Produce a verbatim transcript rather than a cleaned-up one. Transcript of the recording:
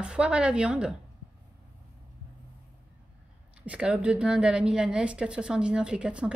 Foire à la viande. Escalope de dinde à la milanaise, quatre soixante-dix-neuf les quatre cents.